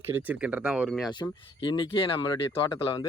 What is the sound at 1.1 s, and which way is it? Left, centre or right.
Speech, centre.